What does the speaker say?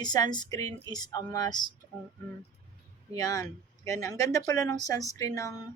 Sunscreen is a must. Yan. Ganyan. Ang ganda pala ng sunscreen ng